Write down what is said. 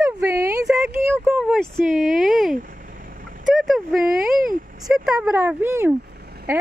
Tudo bem, Zeguinho, com você? Tudo bem? Você tá bravinho?